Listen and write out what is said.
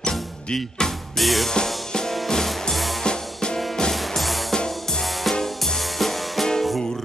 Die beer.